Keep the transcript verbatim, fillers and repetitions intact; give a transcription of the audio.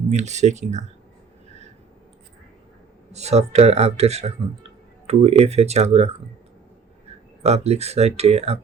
মিলছে কি না। সফটওয়্যার আপডেট রাখুন, টু এফ এ চালু রাখুন। পাবলিক সাইটে।